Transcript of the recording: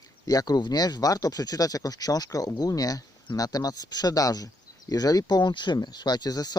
Jak również warto przeczytać jakąś książkę ogólnie na temat sprzedaży. Jeżeli połączymy, słuchajcie, ze sobą